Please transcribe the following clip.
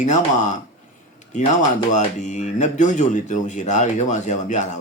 ဒီနားမှာသူကဒီနတ်ပြုံးချိုလေးတစ်လုံးရှိဒါဒီထဲမှာဆရာမပြတာ။